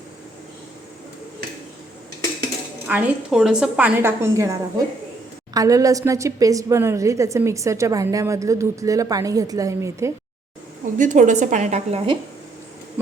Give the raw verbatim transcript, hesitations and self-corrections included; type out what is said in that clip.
आणि थोडंसं पाणी टाकून घेणार आहोत. आलं लसणाची पेस्ट बनवलेली, त्याचं मिक्सरच्या भांड्यामधलं धुतलेलं पाणी घेतलं आहे मी इथे. अगदी थोडंसं पाणी टाकलं आहे.